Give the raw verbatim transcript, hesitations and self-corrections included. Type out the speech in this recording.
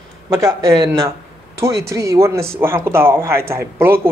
Marka two iyo three iyo one waxaan ku daawac waxay tahay block.